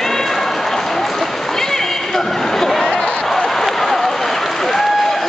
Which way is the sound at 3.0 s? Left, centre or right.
Left.